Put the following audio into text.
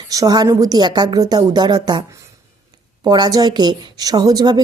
সহানুভূতি, একাগ্রতা, উদারতা পরাজয়কে সহজভাবে।